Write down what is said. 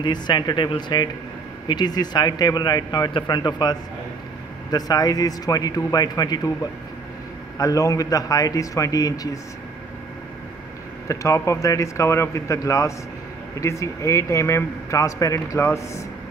This center table set. It is the side table right now at the front of us. The size is 22 by 22 along with the height is 20 inches. The top of that is covered up with the glass. It is the 8 mm transparent glass.